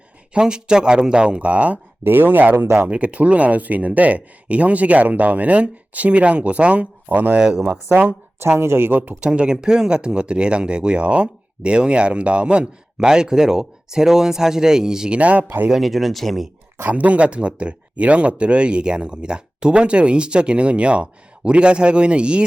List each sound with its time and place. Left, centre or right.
0.3 s speech: centre
2.0 s speech: right
2.9 s speech: right
8.4 s speech: right
9.2 s speech: right
15.2 s speech: right
15.4 s speech: right
15.7 s speech: centre
16.9 s speech: right